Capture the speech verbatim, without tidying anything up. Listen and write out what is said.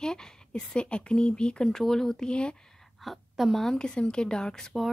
है। इससे एक्नी भी कंट्रोल होती है। तमाम किस्म के डार्क स्पॉट।